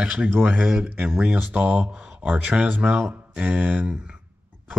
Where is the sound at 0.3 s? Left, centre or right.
Right.